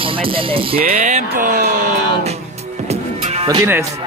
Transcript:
Métele. ¡Tiempo! ¿Lo tienes?